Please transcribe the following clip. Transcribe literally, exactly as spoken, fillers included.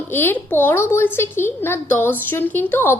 এরপরও বলছে কি না দশজন কিন্তু।